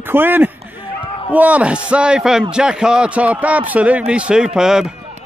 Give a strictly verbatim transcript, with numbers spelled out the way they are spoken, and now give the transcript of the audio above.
Quinn. What a save from Jack Hartop. Absolutely superb.